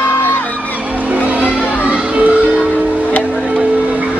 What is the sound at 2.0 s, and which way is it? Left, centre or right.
Music, right.